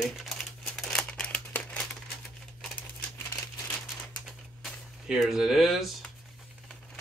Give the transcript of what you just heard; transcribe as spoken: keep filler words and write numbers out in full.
Here's it is.